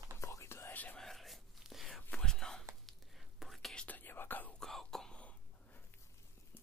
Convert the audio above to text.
Un poquito de ASMR. Pues no, porque esto lleva caducado como.